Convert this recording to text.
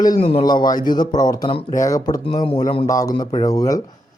നിന്നുള്ള വൈദ്യുത പ്രവർത്തനം രേഖപ്പെടുത്തുന്നത് മൂലമുണ്ടാകുന്ന പിഴവുകൾ.